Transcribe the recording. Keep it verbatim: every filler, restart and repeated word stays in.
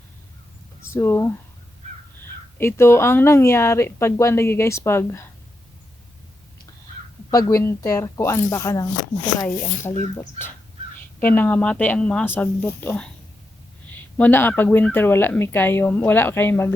So ito ang nangyari pag kuan lagi guys, pag pag winter, kuan ba ka nang dry ang palibot. Kay nangamatay ang mga sagbot oh. Muna nga pag winter wala mi kayo, wala kayo mag.